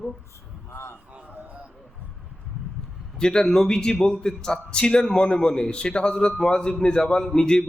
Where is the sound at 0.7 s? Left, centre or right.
Left.